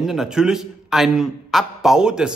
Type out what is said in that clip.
Natürlich einen Abbau des